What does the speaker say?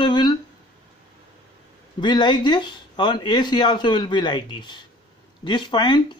Will be like this and AC also will be like this. This point